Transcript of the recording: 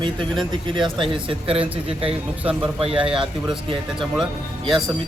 मी इथं विनंती केली असता हे शेतकऱ्यांचे जे काही नुकसान भरपाई आहे, अतिवृष्टी आहे, त्याच्यामुळं या समिती.